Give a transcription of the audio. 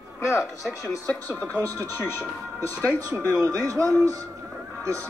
Now, to section 6 of the Constitution. The states will be all these ones. This